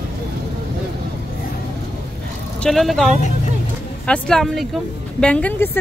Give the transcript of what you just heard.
चलो लगाओ। अस्सलाम वालेकुम। बैंगन किस